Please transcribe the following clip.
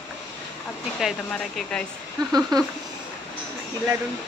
ಅಪ್ಪಿಕಾಯ್ದ ಮರಕ್ಕೆ ಗಾಯ್ಸ್. ಇಲ್ಲಡುಂಟು.